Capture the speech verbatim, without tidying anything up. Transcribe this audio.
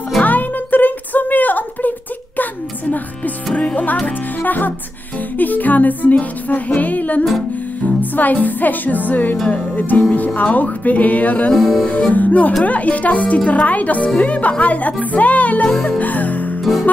Einen Trink zu mir und blieb die ganze Nacht bis früh um acht. Er hat, ich kann es nicht verhehlen, zwei fesche Söhne, die mich auch beehren. Nur hör ich, dass die drei das überall erzählen.